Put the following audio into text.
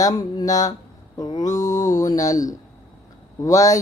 ওয়ায়ামনাউনাল।